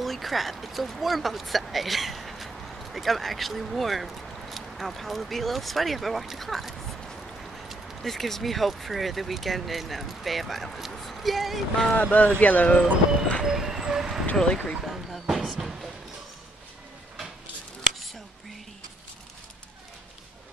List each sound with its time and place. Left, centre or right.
0.0 s speech: centre
11.9 s speech: left
13.4 s vehicle: centre
14.3 s speech: centre
14.8 s speech: centre
15.2 s basketball bounce: centre